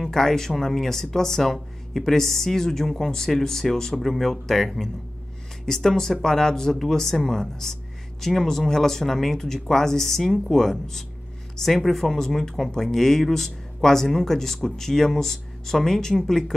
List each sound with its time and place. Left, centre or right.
0.0 s speech: centre